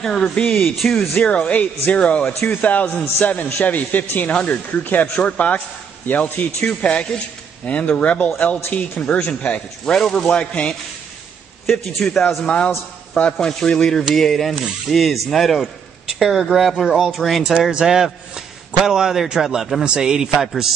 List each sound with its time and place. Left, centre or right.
0.0 s speech: centre
0.7 s speech: centre
0.9 s speech: left
6.8 s speech: left
10.3 s speech: left
11.7 s speech: centre
12.4 s speech: left; by 15.6 s centre
15.6 s a sound: centre
16.5 s speech: centre
17.6 s a man's voice: centre
19.8 s a man's voice: centre